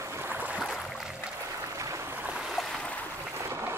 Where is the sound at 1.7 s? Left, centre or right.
Right.